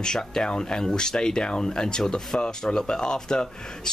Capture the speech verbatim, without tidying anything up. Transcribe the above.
Shut down and will stay down until the first or a little bit after.